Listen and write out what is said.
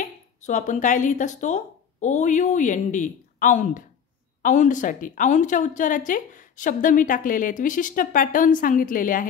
So आपण काय लिहित असतो? OUND, औंध. औंधसाठी औंधच्या उच्चाराचे शब्द मी टाकलेले आहेत, विशिष्ट पॅटर्न सांगितलेले आहेत.